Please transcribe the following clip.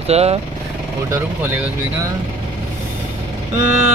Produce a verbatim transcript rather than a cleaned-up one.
छ, हुडहरू पनि खोलेको छुइनँ।